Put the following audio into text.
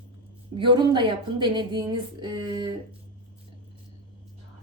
Yorum da yapın. Denediğiniz.